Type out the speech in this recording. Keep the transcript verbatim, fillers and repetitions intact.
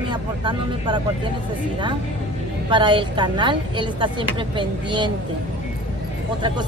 Aportándome para cualquier necesidad, para el canal, él está siempre pendiente. Otra cosa.